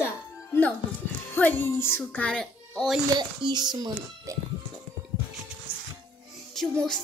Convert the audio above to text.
Não, não. Olha isso, cara. Olha isso, mano. Pera, deixa eu mostrar.